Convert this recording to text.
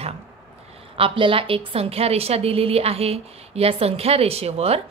आपल्याला एक संख्या रेषा दिलेली आहे. या संख्या रेषेवर.